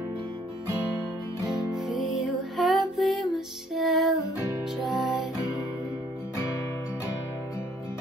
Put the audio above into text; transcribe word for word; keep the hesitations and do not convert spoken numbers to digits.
For you, I bleed myself dry.